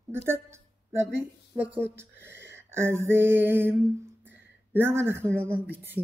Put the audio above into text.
לתת, להביא מכות. אז למה אנחנו לא מרביצים?